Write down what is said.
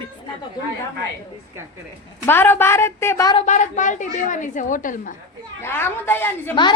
બારો બાર જ તે બારો બાર જ પાર્ટી દેવાની છે હોટલમાં. આ હું દયાની છે. મારે.